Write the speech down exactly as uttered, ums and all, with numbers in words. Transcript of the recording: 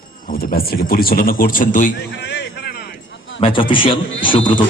আমাদের ম্যাচটাকে পরিচালনা করছেন দুই ম্যাচ অফিসিয়াল সুব্রত।